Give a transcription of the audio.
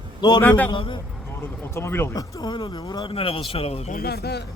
Ne oluyor Uğur abi? Doğrudur. Otomobil oluyor. Otomobil oluyor. Uğur abinin arabası şu arabada. Şöyle Onlar da.